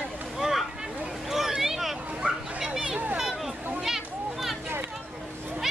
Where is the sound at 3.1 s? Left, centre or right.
Centre.